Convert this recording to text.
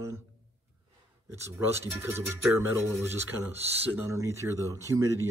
It's rusty because it was bare metal and was just kind of sitting underneath here. The humidity.